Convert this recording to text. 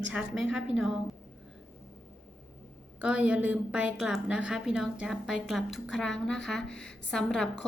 ชัดไหมคะพี่น้อง ก็อย่าลืมไปกลับนะคะ พี่น้องจะไปกลับทุกครั้งนะคะสำหรับ